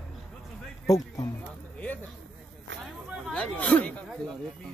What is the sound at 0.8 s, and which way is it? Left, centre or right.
Speech, left.